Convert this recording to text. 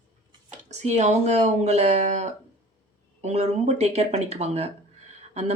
C, அவங்க உங்களை ரொம்ப டேக் கேர் பண்ணிக்குவாங்க. அந்த.